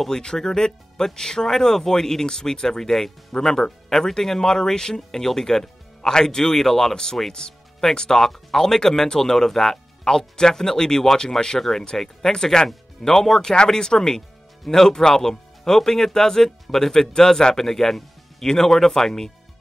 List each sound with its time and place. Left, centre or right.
0.1 s speech: left
2.9 s speech: centre